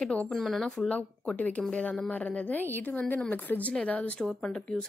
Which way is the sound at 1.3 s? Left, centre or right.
Left.